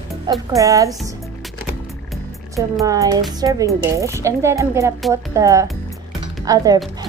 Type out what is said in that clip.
Of crabs to my serving dish, and then I'm gonna put the other.